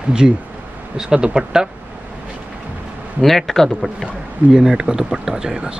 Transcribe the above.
जी। इसका दुपट्टा नेट का दुपट्टा, ये नेट का दुपट्टा आ जाएगा।